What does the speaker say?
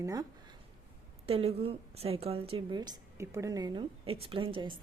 Telugu psychology bits ఇప్పుడు నేను explain చేస్తాను.